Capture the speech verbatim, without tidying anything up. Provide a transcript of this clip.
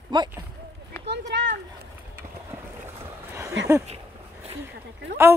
Mooi. Hij komt eraan. Nou, die gaat lekker los. Oh.